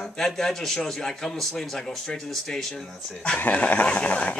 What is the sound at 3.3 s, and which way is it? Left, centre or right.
Speech, left.